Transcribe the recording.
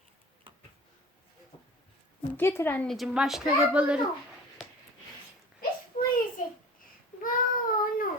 Getir anneciğim başka arabaları. Biz bu. Bunu.